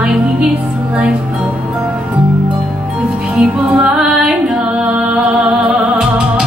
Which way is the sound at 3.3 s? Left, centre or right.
Centre.